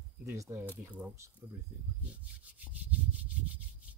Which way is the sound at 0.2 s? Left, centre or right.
Right.